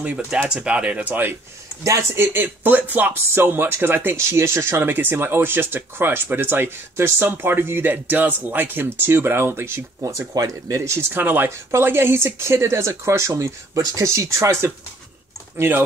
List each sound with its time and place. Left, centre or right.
0.0 s speech: centre
1.0 s speech: right
10.0 s speech: right
15.5 s speech: right